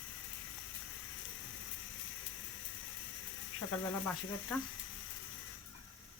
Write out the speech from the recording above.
সকালবেলা বাসি ঘরটা।